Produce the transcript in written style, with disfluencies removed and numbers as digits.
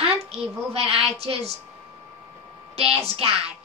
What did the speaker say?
And evil, then I choose this guy.